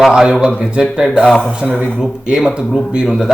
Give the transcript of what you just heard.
ಆಯೋಗ gazetted probationary group A ಮತ್ತು group B ಇರುವಂತದ್ದು.